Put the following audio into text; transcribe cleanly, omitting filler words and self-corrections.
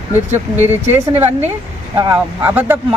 మీరు చేసినవన్నీ అబద్ధపు.